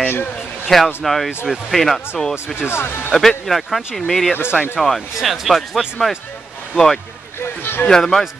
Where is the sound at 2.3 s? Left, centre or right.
Left.